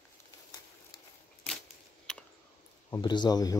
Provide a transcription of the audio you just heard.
Обрізали.